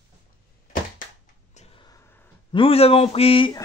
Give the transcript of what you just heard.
Nous avons pris